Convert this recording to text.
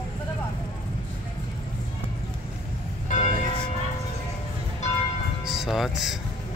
Evet. Saat.